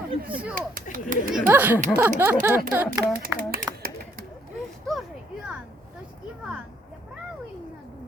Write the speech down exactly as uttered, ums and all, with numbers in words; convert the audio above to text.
Все. Ну что же, Иоанн, то есть Иван, я правильно думаю?